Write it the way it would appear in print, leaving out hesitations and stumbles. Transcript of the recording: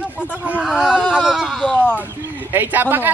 কথা কব না, ছাগল খুব বল। এই চাপা।